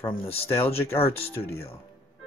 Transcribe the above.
From Nostalgic Art Studio.